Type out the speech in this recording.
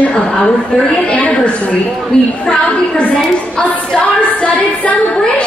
Of our 30th anniversary, we proudly present a star-studded celebration.